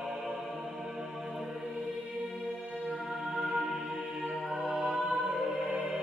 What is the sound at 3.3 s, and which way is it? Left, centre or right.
Music, centre.